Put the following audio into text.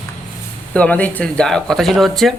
তো আমাদের যাওয়ার কথা ছিল হচ্ছে।